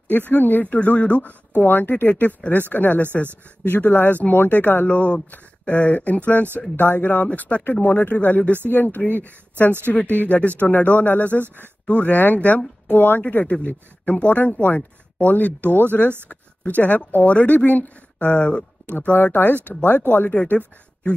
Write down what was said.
If you need to do, you do quantitative risk analysis. You utilize Monte Carlo, influence diagram, expected monetary value, decision tree, sensitivity, that is tornado analysis, to rank them quantitatively. Important point, only those risks which have already been prioritized by qualitative, you